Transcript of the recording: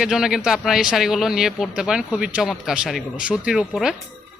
এর জন্য কিন্তু আপনারা এই শাড়িগুলো নিয়ে পড়তে পারেন, খুবই চমৎকার শাড়িগুলো, সুতির উপরে।